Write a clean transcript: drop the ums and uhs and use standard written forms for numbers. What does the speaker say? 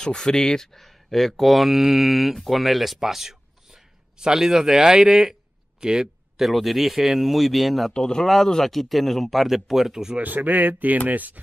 Sufrir con el espacio. Salidas de aire que te lo dirigen muy bien a todos lados. Aquí tienes un par de puertos USB, tienes.